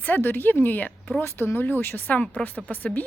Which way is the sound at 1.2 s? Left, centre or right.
Left.